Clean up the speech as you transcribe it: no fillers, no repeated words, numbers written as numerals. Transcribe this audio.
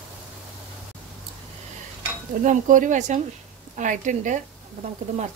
ഇത് നമുക്കൊരു വശം ആയിട്ടുണ്ട്. അപ്പോൾ നമുക്കിത്.